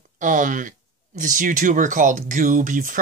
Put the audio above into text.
This YouTuber called Goob. You've